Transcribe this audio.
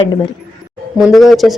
మరి ముందుగా వచ్చేసి.